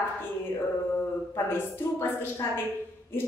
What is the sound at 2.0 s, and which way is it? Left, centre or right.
Speech, left.